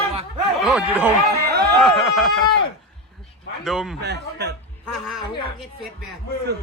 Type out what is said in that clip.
โอ้ยดม ดม 5 5 6 7 7แม่